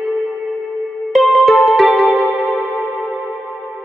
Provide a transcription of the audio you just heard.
(no speech)